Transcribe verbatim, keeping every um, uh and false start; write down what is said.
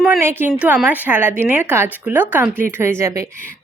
মনে কিন্তু আমার সারাদিনের কাজগুলো কমপ্লিট হয়ে যাবে।